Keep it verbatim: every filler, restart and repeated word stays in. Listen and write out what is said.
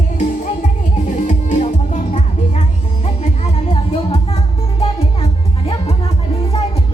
ให้ใจดีถึงพี่หลงคนมองหน้าพี่ชายให้เป็นไอ้ละเลือกอยู่กับน้องแย่ที่นังอันนี้ของเราไปพี่ชายเต็ม.